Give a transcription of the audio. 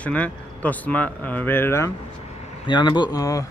Dostuma verirəm. Yəni bu.